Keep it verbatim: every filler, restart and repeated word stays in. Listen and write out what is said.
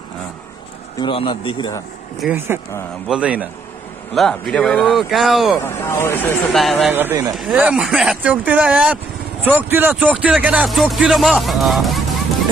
तिम्रो अनुहार देखिरह, बोल्दै हिँड ल, भिडियो भइरह। कहाँ हो? कहाँ हो? यसो यसो दायाँ बायाँ गर्दै हिँड। ए म चोकतिर यार, चोकतिर चोकतिर केटा, चोकतिर म।